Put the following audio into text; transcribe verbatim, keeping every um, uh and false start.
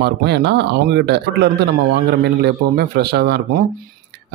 இருக்கும். ஏன்னா அவங்கக்கிட்ட ரோட்டிலேருந்து நம்ம வாங்குகிற மீன்கள் எப்போவுமே ஃப்ரெஷ்ஷாக தான் இருக்கும்.